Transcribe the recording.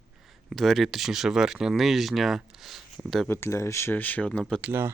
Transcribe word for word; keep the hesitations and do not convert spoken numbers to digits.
Двері, точніше, верхня, нижня. Де петля? Ще, ще одна петля.